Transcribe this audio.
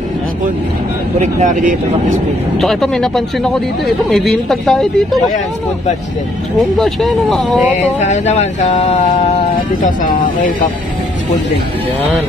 Spoon. Kurik na radiator cap spoon. Tsaka ito, may napansin ako dito. Ito, may vintag tayo dito. Ayan, spoon badge din. Spoon badge, ano mga auto. Eh, sa ano naman, dito sa oil cap, spoon din. Yan.